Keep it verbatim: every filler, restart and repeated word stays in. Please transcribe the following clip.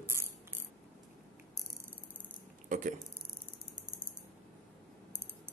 Ok.